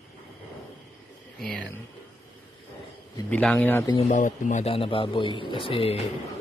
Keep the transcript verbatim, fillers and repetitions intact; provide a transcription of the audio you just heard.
Ayan. Bibilangin natin yung bawat dumadaan na baboy kasi.